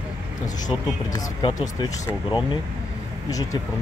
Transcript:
Защото предизвикателствата вече са огромни, виждате.